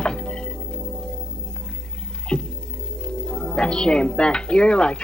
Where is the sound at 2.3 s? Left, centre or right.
Left.